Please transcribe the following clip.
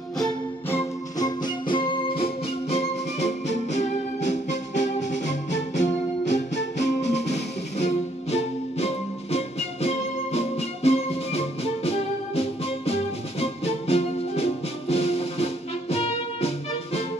(no speech)